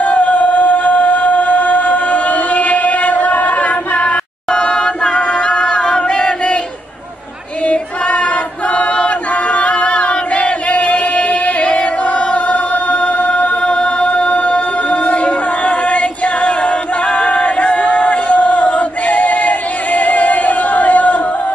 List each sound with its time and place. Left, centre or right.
0.0 s music: left
4.5 s singing: left
7.6 s choir: left
13.6 s music: left